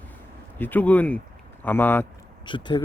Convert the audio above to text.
이쪽은 아마 주택.